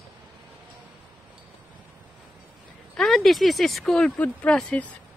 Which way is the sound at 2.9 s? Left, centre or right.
Centre.